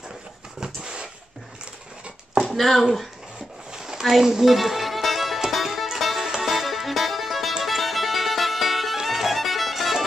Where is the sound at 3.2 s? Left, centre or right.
Centre.